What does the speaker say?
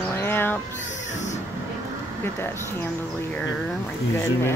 Lamps. Look at that chandelier. My goodness.